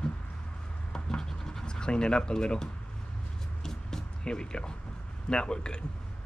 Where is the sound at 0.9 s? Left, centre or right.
Centre.